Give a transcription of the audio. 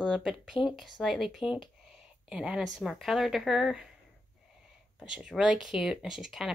A little bit pink, slightly pink, and adding some more color to her. But she's really cute, and she's kind of